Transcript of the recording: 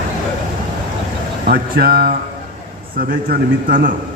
आजच्या सभेच्या निमित्तानं.